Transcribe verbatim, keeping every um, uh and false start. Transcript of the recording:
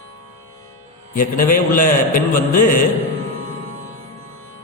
ஏற்கனவே உள்ள பெண் வந்து.